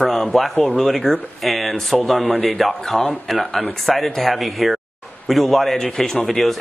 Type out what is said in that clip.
From Blackwell Realty Group and SoldOnMonday.com, and I'm excited to have you here. We do a lot of educational videos.